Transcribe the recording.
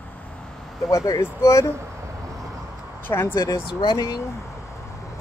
The weather is good. Transit is running.